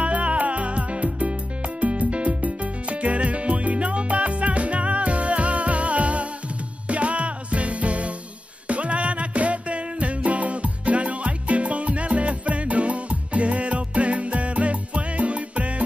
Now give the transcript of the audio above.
Si queremos y no pasa nada. ¿Qué hacemos con la gana que tenemos? Ya no hay que ponerle freno. Quiero prenderle fuego y